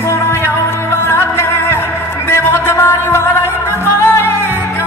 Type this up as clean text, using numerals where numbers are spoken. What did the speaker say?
のように笑って、でもたまに笑いてもいい。